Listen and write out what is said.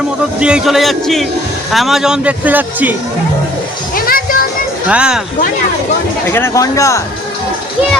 মতো দিয়েই চলে যাচ্ছি, অ্যামাজন দেখতে যাচ্ছি। হ্যাঁ, এখানে গন্ডার।